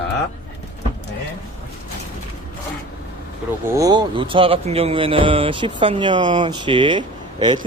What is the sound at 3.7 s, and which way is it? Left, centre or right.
Speech, centre.